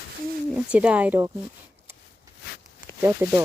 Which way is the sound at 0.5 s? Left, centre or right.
Centre.